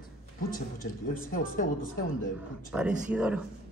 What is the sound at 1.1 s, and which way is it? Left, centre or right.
Speech, left.